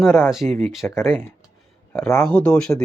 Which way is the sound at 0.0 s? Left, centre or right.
Centre.